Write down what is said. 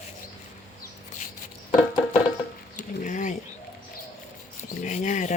ง่ายๆ ง่ายๆ